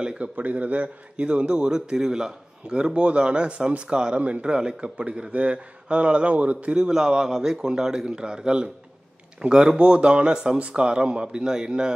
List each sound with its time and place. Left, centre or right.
0.0 s a man's voice: right